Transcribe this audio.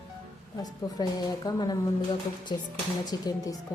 పసుపు ఫ్రై అయ్యాక మనం ముందుగా కుక్ చేసుకున్న చికెన్ తీసుకొని.